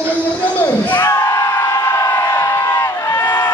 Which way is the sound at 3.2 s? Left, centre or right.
Left.